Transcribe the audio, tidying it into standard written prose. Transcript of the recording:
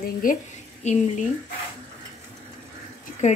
डालेंगे इमली।